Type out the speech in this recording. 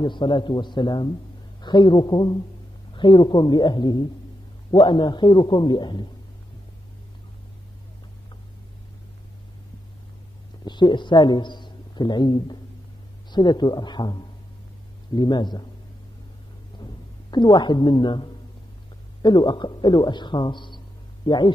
الصلاة والسلام: خيركم خيركم لأهله وأنا خيركم لأهلي. الشيء الثالث في العيد صلة الأرحام. لماذا؟ كل واحد منا له أشخاص يعيش.